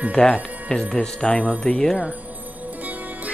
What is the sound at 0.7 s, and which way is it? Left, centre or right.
Speech, centre.